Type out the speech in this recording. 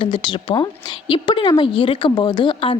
இருந்துட்டு இருப்போம். இப்படி நம்ம இருக்கும்போது.